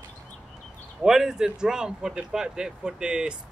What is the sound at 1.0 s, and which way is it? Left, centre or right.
Speech, centre.